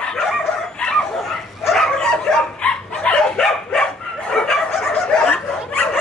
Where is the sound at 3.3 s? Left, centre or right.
Centre.